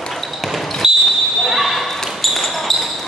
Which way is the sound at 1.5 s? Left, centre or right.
Centre.